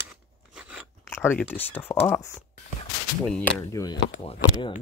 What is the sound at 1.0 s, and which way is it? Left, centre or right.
Speech, centre.